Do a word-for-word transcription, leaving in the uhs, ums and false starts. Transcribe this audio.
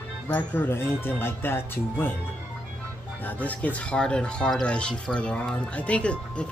record or anything like that to win. Now this gets harder and harder as you further on. I think if